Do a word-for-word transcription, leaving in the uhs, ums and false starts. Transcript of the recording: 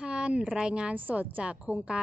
ท่านรายงานสดจากโครงการ